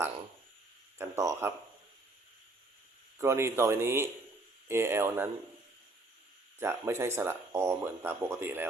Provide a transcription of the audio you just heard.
ลัง กันต่อครับ กรณีต่อไปนี้ al นั้น จะไม่ใช่สระอเหมือนตามปกติแล้ว